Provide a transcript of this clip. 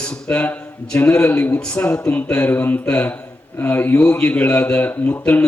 ಜನರಲ್ಲಿ ಉತ್ಸಾಹ ತುಂಬುತ್ತಾ ಇರುವಂತ ಯೋಗಿಗಳಾದ ಮುತ್ತಣ್ಣ.